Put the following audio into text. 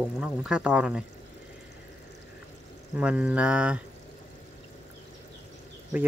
Bụng nó cũng khá to rồi này. Mình bây giờ.